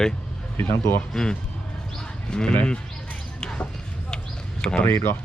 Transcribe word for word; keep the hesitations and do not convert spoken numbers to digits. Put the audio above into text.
กินทั้งตัว อืม เห็นไหม สตรีทก็